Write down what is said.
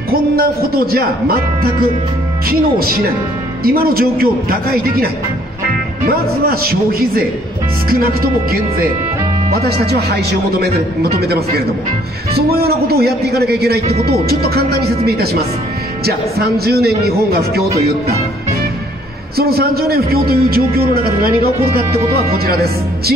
こんなことじゃ全く機能しない。今の状況を打開できない。まずは消費税、少なくとも減税。私たちは廃止を求めてますけれども、そのようなことをやっていかなきゃいけないってことをちょっと簡単に説明いたします。じゃあ30年日本が不況と言った。その30年不況という状況の中で何が起こるかってことはこちらです。